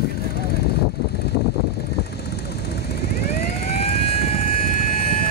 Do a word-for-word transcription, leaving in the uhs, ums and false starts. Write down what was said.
(no speech)